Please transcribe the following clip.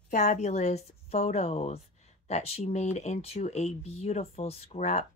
Fabulous photos that she made into a beautiful scrap.